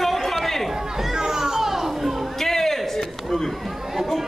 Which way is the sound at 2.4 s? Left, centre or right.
Centre.